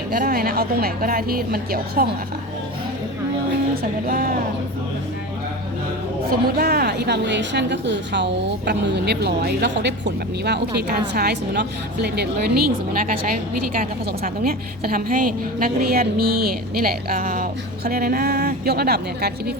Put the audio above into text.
ก็ได้นะ เอาตรงไหนก็ได้ที่มันเกี่ยวข้องอะค่ะ สมมติว่า evaluation ก็คือเขาประเมินเรียบร้อย แล้วเขาได้ผลแบบนี้ว่า โอเค การใช้สมมติเนาะ blended learning สมมตินะการใช้วิธีการผสมผสานตรงเนี้ยจะทำให้นักเรียนมีนี่แหละเขาเรียกอะไรนะ ยกระดับเนี่ยการคิดวิ